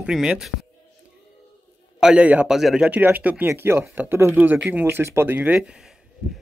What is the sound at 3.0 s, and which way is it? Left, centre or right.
Speech, right.